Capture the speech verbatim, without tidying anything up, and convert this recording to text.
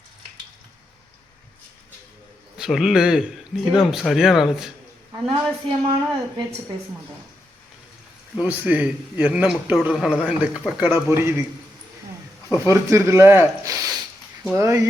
சொல்லு, நீ தான் சரியான ஆளுச்சு. அனாவசியமான பேச்சு பேச மாட்டேன். லூசு, எண்ணெய் முட்டை விடுறதுனால தான் இந்த பக்கடா பொரியுது. அப்போ பொரிச்சிருதுல. வாய்.